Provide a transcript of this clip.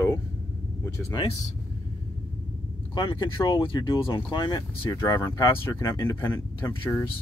Which is nice. Climate control with your dual zone climate, so your driver and passenger can have independent temperatures.